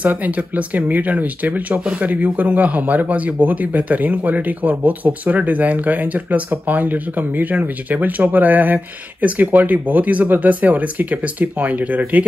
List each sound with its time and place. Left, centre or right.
0.0 s speech: right